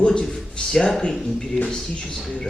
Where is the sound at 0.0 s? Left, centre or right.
Centre.